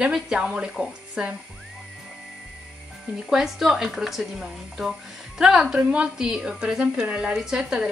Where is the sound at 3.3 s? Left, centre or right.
Centre.